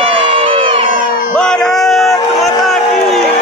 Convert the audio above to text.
भारत माता की।